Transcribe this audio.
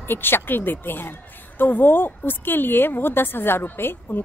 एक शक्ल देते हैं, तो वो उसके लिए वो 10,000 रुपये।